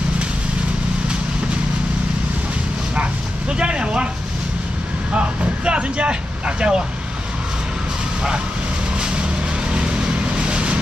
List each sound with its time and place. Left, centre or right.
3.4 s a sound: right
5.7 s vehicle: right
9.7 s vehicle: right